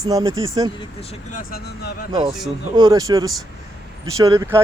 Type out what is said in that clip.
Ahmet, iyisin? İyilik, teşekkürler, senden ne haber? Ne olsun. Uğraşıyoruz. Bir şöyle bir.